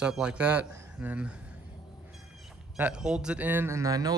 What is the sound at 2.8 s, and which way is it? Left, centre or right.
Speech, centre.